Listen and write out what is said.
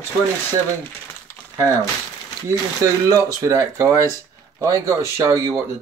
£27. You can do lots with that, guys. I ain't got to show you what the